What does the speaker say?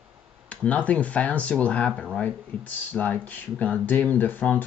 Nothing fancy will happen, right? It's like we're gonna dim the front.